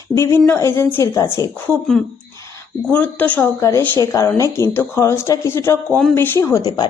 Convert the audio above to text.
বিভিন্ন এজেন্সির কাছে খুব গুরুত্ব সহকারে, সে কারণে কিন্তু খরচটা কিছুটা কম বেশি হতে পারে।